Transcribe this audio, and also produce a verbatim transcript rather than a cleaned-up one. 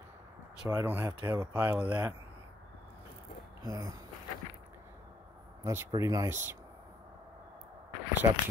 So I don't have to have a pile of that. Uh, that's pretty nice. Exception.